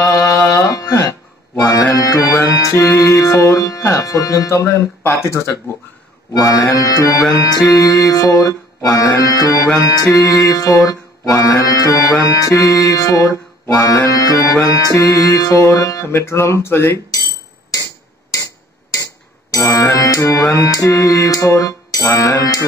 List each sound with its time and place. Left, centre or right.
0.0 s music: left
0.7 s music: left
5.0 s speech: left
6.3 s music: left
7.3 s music: left
16.1 s speech: left
19.5 s music: left
20.1 s music: left
22.4 s music: left